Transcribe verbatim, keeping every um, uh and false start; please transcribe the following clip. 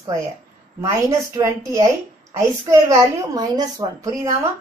Square minus twenty i, i square value minus one. புரியுதாமா?